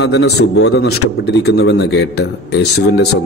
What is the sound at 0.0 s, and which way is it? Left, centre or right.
A man's voice, left.